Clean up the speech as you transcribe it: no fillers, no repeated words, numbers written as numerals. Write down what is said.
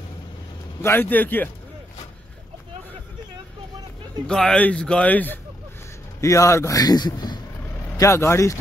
Guys देखिए guys, guys यार guys क्या गाड़ी।